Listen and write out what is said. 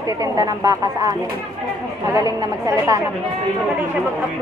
Titinda ng baka sa amin. Magaling na magsalita na. Magaling siya mag.